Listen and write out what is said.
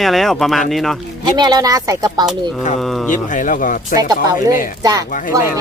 แล้วประมาณนี้เนาะ ให้แม่แล้วนะใส่กระเป๋าเลย ครับหยิบให้แล้วก็ใส่กระเป๋าให้แม่ จ้ะ บอกว่าให้แม่